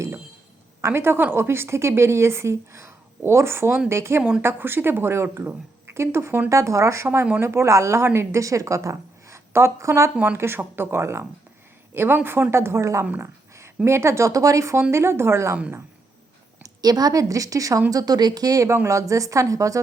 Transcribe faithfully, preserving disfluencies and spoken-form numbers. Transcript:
দিল। আমি তখন অফিস থেকে বেরিয়েছি। ওর ফোন দেখে মনটা খুশিতে ভরে উঠল, কিন্তু ফোনটা ধরার সময় মনে পড়ল আল্লাহর নির্দেশের কথা। তৎক্ষণাৎ মনকে শক্ত করলাম এবং ফোনটা ধরলাম না। মেয়েটা যতবারই ফোন দিল ধরলাম না। এভাবে দৃষ্টি সংযত রেখে এবং লজ্জাস্থান হেফাজত।